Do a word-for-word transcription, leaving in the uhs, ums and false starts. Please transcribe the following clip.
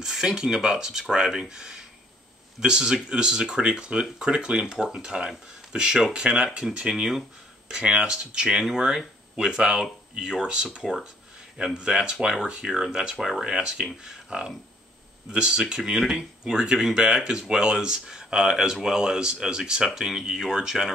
Thinking about subscribing, this is a this is a critically, critically important time. The show cannot continue past January without your support. And that's why we're here, and that's why we're asking. Um, this is a community. We're giving back as well as uh, as well as, as accepting your generosity.